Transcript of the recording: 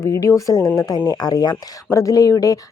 വീഡിയോസിൽ നിന്ന് തന്നെ അറിയാം. മൃദുലയുടെ.